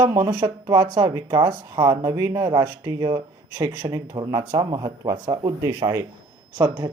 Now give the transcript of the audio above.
मनुष्यत्वाचा विकास हा नवीन राष्ट्रीय शैक्षणिक धोरणाचा महत्त्वाचा उद्देश आहे. सध्या.